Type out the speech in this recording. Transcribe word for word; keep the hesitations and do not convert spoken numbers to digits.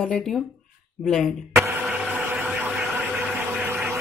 लेती हूँ ब्लेंड।